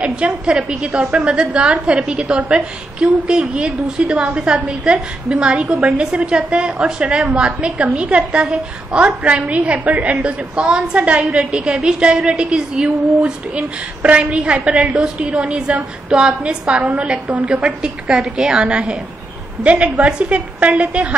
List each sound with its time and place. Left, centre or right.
0.0 s a woman's voice: right